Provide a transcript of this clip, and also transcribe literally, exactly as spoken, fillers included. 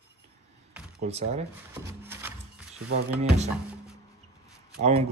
Colțare. Și va veni așa. Au un